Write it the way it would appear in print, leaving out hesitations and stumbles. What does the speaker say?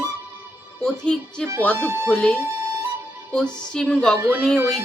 পথিক যে পথ ভোলে, পশ্চিম গগনে ওই।